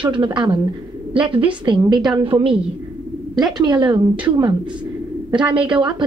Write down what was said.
Children of Ammon, let this thing be done for me. Let me alone 2 months, that I may go up.